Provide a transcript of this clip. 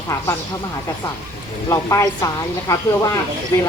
ถาบันพระมหากษัตริย์ เราป้ายซ้ายนะคะ เพื่อว่าเวลา